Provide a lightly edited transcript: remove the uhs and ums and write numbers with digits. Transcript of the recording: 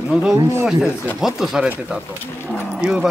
喉潤してですね、ホッとされてたという場。